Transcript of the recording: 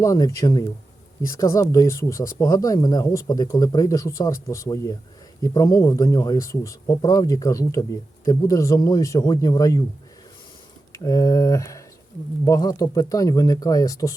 Не вчинив. І сказав до Ісуса: "Спогадай мене, Господи, коли прийдеш у царство своє". І промовив до нього Ісус: "По правді кажу тобі, ти будеш зо мною сьогодні в раю". Багато питань виникає стосовно.